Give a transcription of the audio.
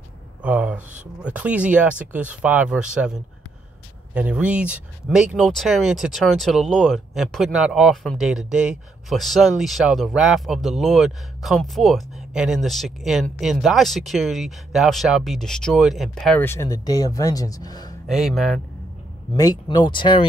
Ecclesiasticus 5 verse 7. And it reads, make no tarrying to turn to the Lord, and put not off from day to day, for suddenly shall the wrath of the Lord come forth, and in thy security thou shalt be destroyed and perish in the day of vengeance. Hey, man, make no tarrying.